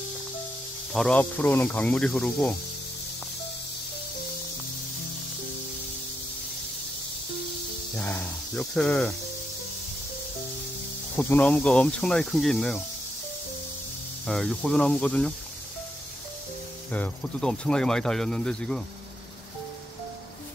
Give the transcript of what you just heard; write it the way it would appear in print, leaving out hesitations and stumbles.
바로 앞으로는 강물이 흐르고, 야, 옆에 호두나무가 엄청나게 큰 게 있네요. 예, 이게 호두나무거든요. 예, 호두도 엄청나게 많이 달렸는데 지금.